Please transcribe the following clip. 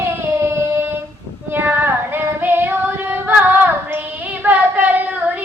ஞானமே உருவாம் ரீப கல்லூரி.